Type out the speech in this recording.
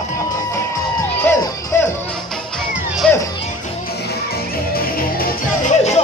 Hey, hey, hey. Hey.